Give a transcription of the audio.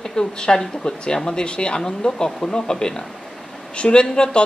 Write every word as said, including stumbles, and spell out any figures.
থেকে উৎসারিত হচ্ছে, আমাদের সেই আনন্দ কখনো হবে না। সুরেন্দ্র।